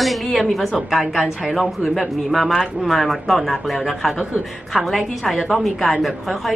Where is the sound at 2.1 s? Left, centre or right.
Centre.